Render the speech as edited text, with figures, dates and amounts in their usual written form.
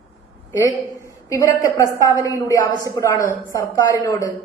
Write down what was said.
ഇവരൊക്കെ പ്രസ്താവനയിലൂടെ ആവശ്യപ്പെടുകയാണ് സർക്കാരിനോട്.